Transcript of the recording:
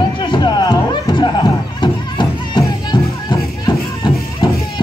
Manchester.